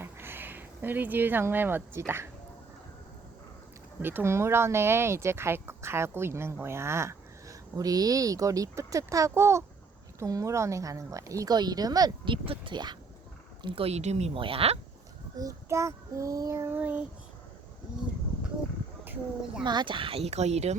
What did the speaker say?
우리 지우 정말 멋지다. 우리 동물원에 이제 가고 있는 거야. 우리 이거 리프트 타고 동물원에 가는 거야. 이거 이름은 리프트야. 이거 이름이 뭐야? 이거 이름이 리프트야. 맞아. 이거 이름.